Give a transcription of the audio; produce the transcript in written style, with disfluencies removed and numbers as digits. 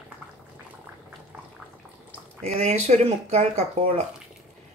ഏകദേശം ഒരു 3/4 കപ്പോളം.